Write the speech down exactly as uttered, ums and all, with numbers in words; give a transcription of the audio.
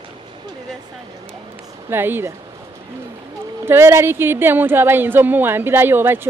Mpulira essanyu lingi. Layira. Teweeraliikiriddeemu nti abayinza omuwambirayo oba ki?